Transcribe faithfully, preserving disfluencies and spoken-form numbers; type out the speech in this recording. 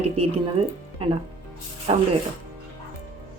കിട്ടിയിരിക്കുന്നത്. കണ്ടോ, സൗണ്ട് കേട്ടോ.